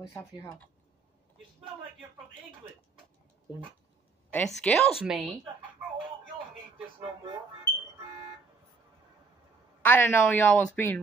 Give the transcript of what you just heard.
What's up your help? You smell like you're from England. Excuse me? You don't need this no more. I didn't know y'all was being